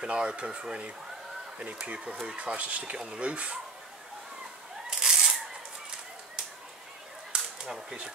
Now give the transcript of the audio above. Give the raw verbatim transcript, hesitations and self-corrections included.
An eye open for any any pupil who tries to stick it on the roof. Another piece of